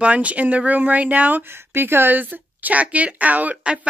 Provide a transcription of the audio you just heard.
Bunch in the room right now because check it out. I